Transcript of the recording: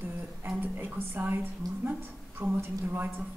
The End Ecocide movement, promoting the rights of